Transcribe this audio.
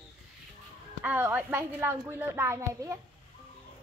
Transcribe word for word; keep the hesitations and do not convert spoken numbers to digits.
អើឲ្យបេះវាឡើងអង្គុយលើដៃម៉ែវា។